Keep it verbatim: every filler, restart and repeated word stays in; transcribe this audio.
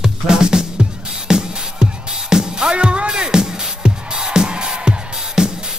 Clap. Are you ready?